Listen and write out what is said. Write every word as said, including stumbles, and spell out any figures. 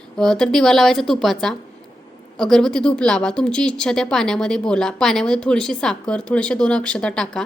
तर दिवा लावायचा तुपाचा, अगरबत्ती धूप लावा, तुमची इच्छा त्या पाण्यामध्ये बोला, पाण्यामध्ये थोडीशी साखर, थोडेसे दोन अक्षता टाका.